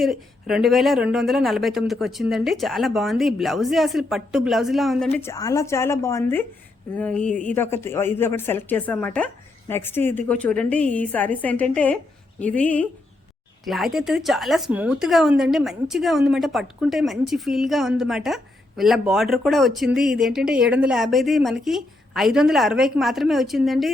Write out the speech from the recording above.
2249కి వచ్చిందండి. చాలా బాగుంది. ఈ బ్లౌజే అసలు పట్టు బ్లౌజ్లా ఉందండి. చాలా చాలా బాగుంది. ఇదొకటి సెలెక్ట్ చేసామన్నమాట. నెక్స్ట్ ఇదిగో చూడండి, ఈ సారీస్ ఏంటంటే ఇది క్లాత్ అయితే చాలా స్మూత్గా ఉందండి, మంచిగా ఉందన్నమాట. పట్టుకుంటే మంచి ఫీల్గా ఉందన్నమాట. ఇలా బార్డర్ కూడా వచ్చింది. ఇదేంటంటే 750ది మనకి 560కి మాత్రమే వచ్చిందండి.